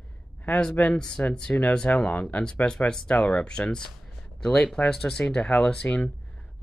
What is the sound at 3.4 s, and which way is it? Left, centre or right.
Speech, left.